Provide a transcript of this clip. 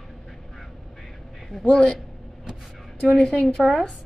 Will it do anything for us?